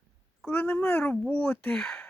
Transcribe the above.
Коли немає роботи.